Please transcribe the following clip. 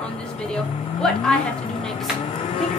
On this video, what I have to do next. Thank you.